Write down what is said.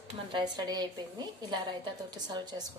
మన rice ready అయిపోయింది. ఇలా రైతాతో సర్వ్ చేసుకుంటాం.